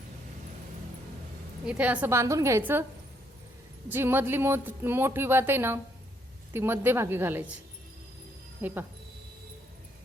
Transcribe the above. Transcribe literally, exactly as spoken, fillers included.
इथे असं बांधून घ्यायचं. जी मधली मोठ मोठी वात आहे ना, ती मध्यभागी घालायची. हे पहा.